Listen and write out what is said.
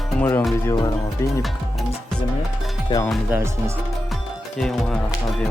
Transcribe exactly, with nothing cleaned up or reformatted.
Umarım videolarımı beğenip kanalımızı izlemeye devam edersiniz. Yayın hayatına.